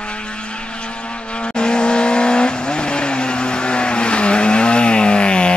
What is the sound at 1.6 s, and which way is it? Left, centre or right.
Vehicle, left.